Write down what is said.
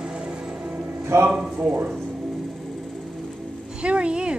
Come forth. Who are you?